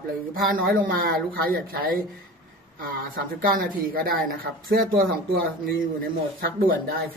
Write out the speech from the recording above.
หรือผ้าน้อยลงมาลูกค้าอยากใช้39 นาทีก็ได้นะครับ เสื้อตัว 2 ตัวนี้อยู่ในโหมดซักด่วนได้